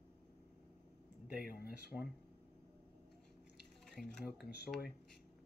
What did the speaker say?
Date on this one. Contains milk and soy.